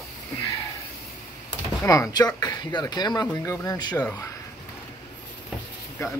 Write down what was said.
Come on, Chuck. You got a camera? We can go over there and show. Got